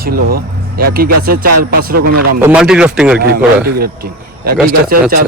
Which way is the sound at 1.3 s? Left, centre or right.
Right.